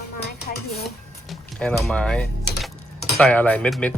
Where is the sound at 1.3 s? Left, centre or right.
Centre.